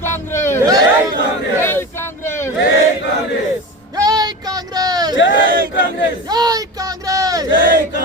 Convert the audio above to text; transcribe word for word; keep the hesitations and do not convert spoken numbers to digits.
Congress, Jai Congress, Jai Congress, Jai Congress, Jai Congress.